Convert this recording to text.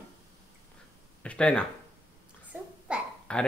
ഇഷ്ടേനാ? Super.